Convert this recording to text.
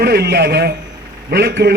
இல்லாத விளக்கு.